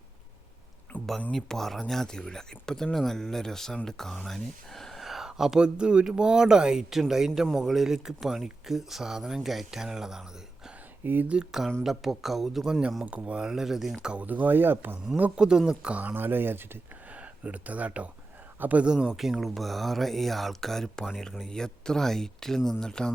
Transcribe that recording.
ഭംഗി പറഞ്ഞാൽ തീരില്ല. ഇപ്പം തന്നെ നല്ല രസമുണ്ട് കാണാൻ. അപ്പോൾ ഇത് ഒരുപാട് ഹൈറ്റുണ്ട്. അതിന്റെ മുകളിലേക്ക് പണിക്ക് സാധനം കയറ്റാനുള്ളതാണത്. ഇത് കണ്ടപ്പോൾ കൗതുകം നമുക്ക് വളരെയധികം കൗതുകമായി. അപ്പം നിങ്ങൾക്കിതൊന്ന് കാണാമല്ലോ വിചാരിച്ചിട്ട് എടുത്തതാട്ടോ. അപ്പോൾ ഇത് നോക്കി നിങ്ങൾ വേറെ ഈ ആൾക്കാർ പണിയെടുക്കണം എത്ര ഹൈറ്റിൽ നിന്നിട്ടാണ്.